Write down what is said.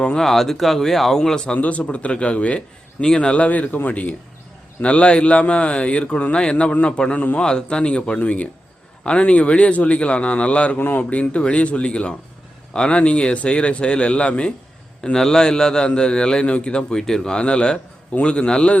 அதுக்காகவே அவங்கள சந்தோஷப்படுத்துறதுக்காகவே நீங்கள் நல்லாவே இருக்க மாட்டீங்க. நல்லா இல்லாமல் இருக்கணும்னா என்ன பண்ணணுமோ அதை தான் நீங்கள் பண்ணுவீங்க. ஆனால் நீங்கள் வெளியே சொல்லிக்கலாம், நான் நல்லா இருக்கணும் அப்படின்ட்டு வெளியே சொல்லிக்கலாம். ஆனால் நீங்கள் செய்கிற செயல் எல்லாமே நல்லா இல்லாத அந்த நிலையை நோக்கி தான் போயிட்டே இருக்கும். அதனால் உங்களுக்கு நல்லது.